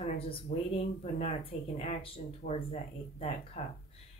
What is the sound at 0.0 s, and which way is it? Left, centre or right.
Speech, left.